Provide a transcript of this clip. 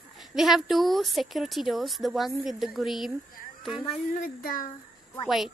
We have two security doors, the one with the green and one with the white.